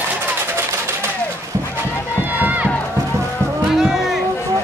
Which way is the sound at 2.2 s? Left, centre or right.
Right.